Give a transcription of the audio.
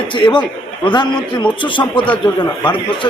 এবং প্রধানমন্ত্রী মৎস্য সম্পদা যোজনা ভারতবর্ষের।